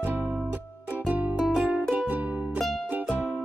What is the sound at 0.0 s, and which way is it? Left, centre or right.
Music, right.